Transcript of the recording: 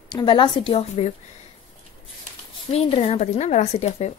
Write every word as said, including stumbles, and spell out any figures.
Velocity of wave. வின்றது என்ன பார்த்தீங்கன்னா velocity of wave.